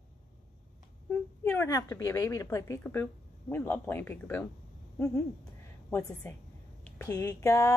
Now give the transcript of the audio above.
You don't have to be a baby to play peekaboo. We love playing peekaboo. Mm-hmm. What's it say? Peekaboo.